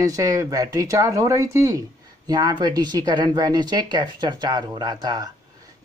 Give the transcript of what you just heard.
से battery charge हो रही थी, यहाँ पे डीसी करंट बहने से कैपेसिटर चार्ज हो रहा था।